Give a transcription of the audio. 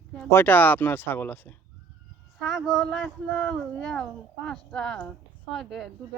কয়টা আপনার ছাগল আছে? ছাগল আসলো পাঁচটা, ছয়টা, দুটো।